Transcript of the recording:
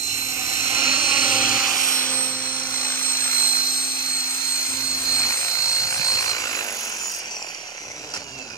(no speech)